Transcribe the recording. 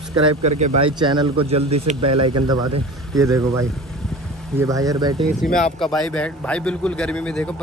Subscribe करके भाई channel को जल्दी से बेल आइकन दबा दें। ये देखो भाई, ये भाई यार बैठे हैं इसी में आपका भाई बैठ, भाई बिल्कुल गर्मी में देखो।